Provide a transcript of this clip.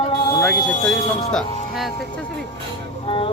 ওনারা কি স্বেচ্ছাসেবী সংস্থা? হ্যাঁ, স্বেচ্ছাসেবী।